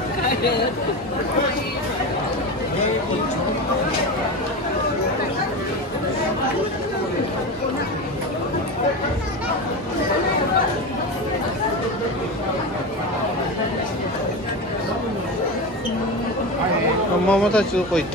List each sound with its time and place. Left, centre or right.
0.3 s chatter: left
17.3 s speech: centre